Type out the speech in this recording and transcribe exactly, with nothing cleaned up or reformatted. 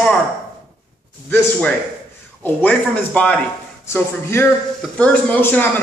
Arm this way, away from his body. So from here, the first motion I'm gonna